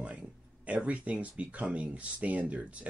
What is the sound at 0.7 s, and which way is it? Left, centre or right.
Speech, right.